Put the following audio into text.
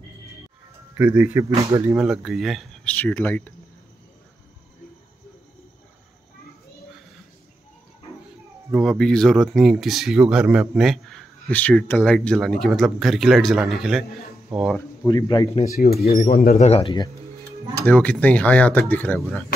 तो ये देखिए पूरी गली में लग गई है स्ट्रीट लाइट। तो अभी ज़रूरत नहीं किसी को घर में अपने स्ट्रीट लाइट जलाने की, मतलब घर की लाइट जलाने के लिए। और पूरी ब्राइटनेस ही हो रही है, देखो अंदर तक आ रही है, देखो कितने यहाँ तक दिख रहा है पूरा।